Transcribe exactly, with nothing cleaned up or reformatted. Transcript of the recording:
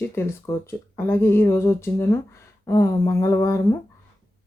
తెలుసుకోవచ్చు. అలాగే ఈరోజు వచ్చిందను మంగళవారము.